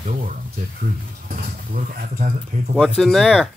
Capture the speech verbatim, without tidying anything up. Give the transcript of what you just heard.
Door on Ted Cruz. Political advertisement paid for. What's in there?